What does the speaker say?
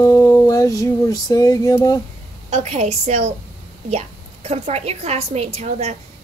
As you were saying, Emma? Okay, so, yeah. Confront your classmate and tell them.